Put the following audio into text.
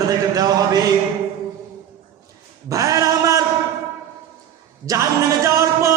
তাদেরকে দেওয়া হবে। ভাইয়েরা আমার, জাহান্নামে যাওয়ার পর।